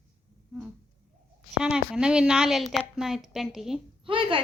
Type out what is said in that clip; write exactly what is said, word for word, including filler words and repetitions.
हं. छान आहे का? नवीन आलेलं त्यात नाही पॅन्टी ही. होय काय?